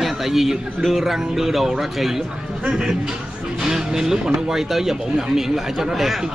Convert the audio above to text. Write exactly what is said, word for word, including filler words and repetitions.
Nha, tại vì đưa răng đưa đồ ra kỳ lắm nha, nên lúc mà nó quay tới giờ bộ ngậm miệng lại cho nó đẹp chút.